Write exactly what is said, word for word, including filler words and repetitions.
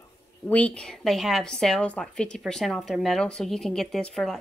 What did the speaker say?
week they have sales like fifty percent off their metal, so you can get this for like